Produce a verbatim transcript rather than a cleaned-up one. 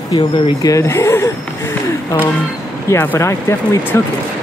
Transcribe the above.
Feel very good. um, yeah, but I definitely took it.